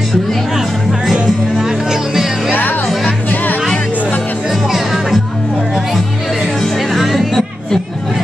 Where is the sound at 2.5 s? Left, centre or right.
Left.